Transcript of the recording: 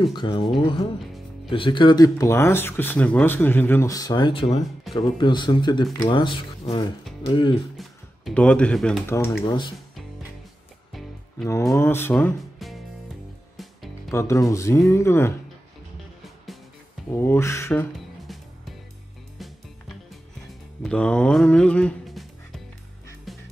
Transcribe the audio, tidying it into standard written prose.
Cara. Porra. Pensei que era de plástico esse negócio que a gente vê no site lá. Acaba pensando que é de plástico. Ai, ai, dó de arrebentar o negócio. Nossa, ó. Padrãozinho, hein, galera? Poxa. Da hora mesmo, hein?